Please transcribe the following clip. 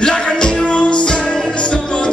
Like a neon sign in the summer.